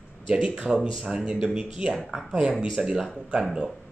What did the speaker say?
Jadi kalau misalnya demikian, apa yang bisa dilakukan, dok?